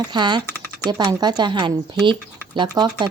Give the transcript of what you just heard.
นะคะ เจ๊ปานก็จะหั่นพริกแล้วก็กระ